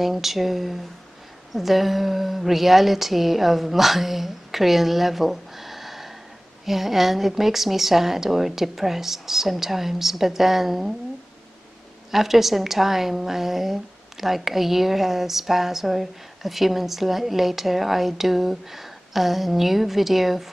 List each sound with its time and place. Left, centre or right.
0.0 s a woman's voice: centre
12.1 s a woman's voice: centre